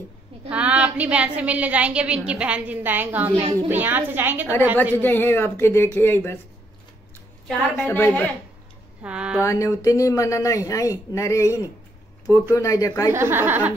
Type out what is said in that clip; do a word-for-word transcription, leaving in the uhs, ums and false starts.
हाँ, अपनी बहन से मिलने जाएंगे अभी, इनकी बहन जिंदा है गांव में, तो यहाँ से जाएंगे तो अरे बच गई है आपके देखे ही बस। चार बहनें हैं। हाँ। उतनी मन नहीं है नरे ही नहीं, फोटो नहीं दिखाई तुमका।